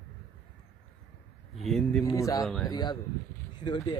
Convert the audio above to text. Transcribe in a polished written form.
ఏంది మూడు? అది కాదు, ఇది ఒకటి.